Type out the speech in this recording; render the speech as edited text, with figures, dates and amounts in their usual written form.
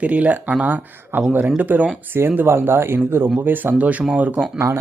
தெரியல. ஆனால் அவங்க ரெண்டு பேரும் சேர்ந்து வாழ்ந்தா எனக்கு ரொம்பவே சந்தோஷமாகவும் இருக்கும். நான்.